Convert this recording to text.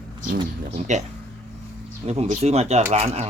เดี๋ยวผมแกะ นี่ผมไปซื้อมาจากร้านอ่าง